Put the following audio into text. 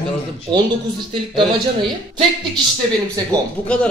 19 litrelik damacanayı tek dikişte benim sekom. Bu kadar.